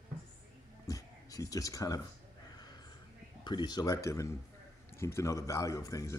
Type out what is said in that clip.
She's just kind of pretty selective and seems to know the value of things.